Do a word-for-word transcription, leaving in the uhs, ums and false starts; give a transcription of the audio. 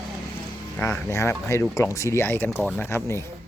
อ่านี่ครับให้ดูกล่อง ซี ดี ไอ กันก่อนนะครับนี่